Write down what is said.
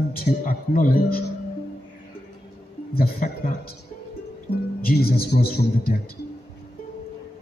To acknowledge the fact that Jesus rose from the dead.